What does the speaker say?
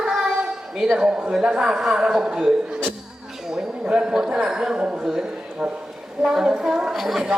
อะไร มีแต่ข่มขืนและฆ่าฆ่าและข่มขืน โอ้ย เพื่อนผมถนัดเรื่องข่มขืน ครับ เราหรือเขา ไม่